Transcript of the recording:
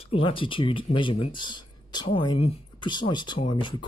Latitude measurements, time, precise time is required.